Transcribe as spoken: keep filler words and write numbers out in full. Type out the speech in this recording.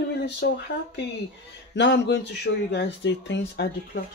Really so happy. Now I'm going to show you guys the things I decluttered.